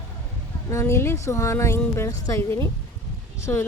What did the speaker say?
ನಾನಿಲ್ಲಿ ಸುಹಾನ ಹಿಂಗೆ ಬೆಳೆಸ್ತಾ ಇದ್ದೀನಿ. ಸೊ.